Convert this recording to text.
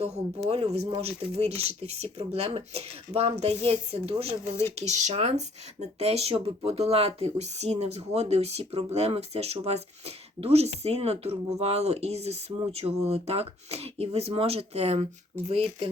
Того болю, ви зможете вирішити всі проблеми. Вам дається дуже великий шанс на те, щоб подолати усі невзгоди, усі проблеми, все, що вас дуже сильно турбувало і засмучувало, так? І ви зможете вийти.